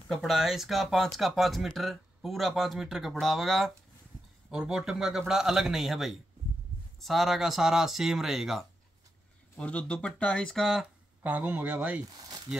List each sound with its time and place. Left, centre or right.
0.1 s speech: centre
4.5 s speech: centre
9.6 s speech: centre
11.2 s speech: right